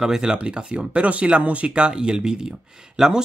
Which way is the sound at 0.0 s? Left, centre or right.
Centre.